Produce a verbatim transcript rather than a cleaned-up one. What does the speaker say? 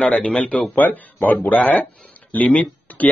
और एनिमल के ऊपर बहुत बुरा है। लिमिट।